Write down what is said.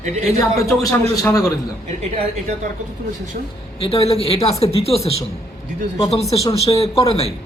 এই যে আপনার চোখের সামনে সাদা করে দিলাম। এটা তার কততম সেশন? এটা হইলো এটা আজকে দ্বিতীয় সেশন। দ্বিতীয়। প্রথম সেশন সে করে নাই।